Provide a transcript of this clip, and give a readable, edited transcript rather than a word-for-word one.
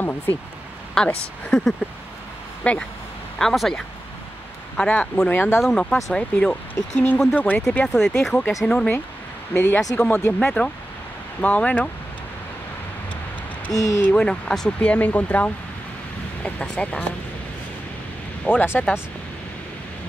En fin, aves. Venga, vamos allá. Ahora, bueno, he andado unos pasos, pero es que me encuentro con este pedazo de tejo que es enorme. Medirá así como 10 metros, más o menos. Y bueno, a sus pies me he encontrado esta seta. Hola, setas.